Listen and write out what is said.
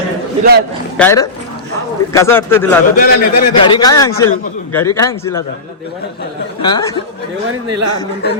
काय रे, कसं वाटतं तुला आता? घरी काय सांगशील, घरी काय सांगशील आता? हा? देवानीच नेला हनुमंतांनी.